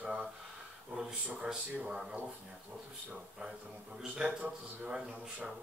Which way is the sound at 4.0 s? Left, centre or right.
Centre.